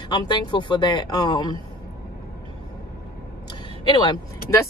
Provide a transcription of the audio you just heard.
I'm thankful for that. Anyway, that's